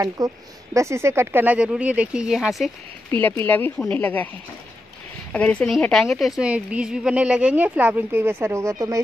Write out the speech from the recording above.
को बस इसे कट करना ज़रूरी है। देखिए यहाँ से पीला पीला भी होने लगा है। अगर इसे नहीं हटाएंगे तो इसमें बीज भी बनने लगेंगे, फ्लावरिंग पे भी असर होगा। तो मैं।